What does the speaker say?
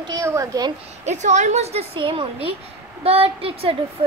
To you again. It's almost the same only, but it's a different.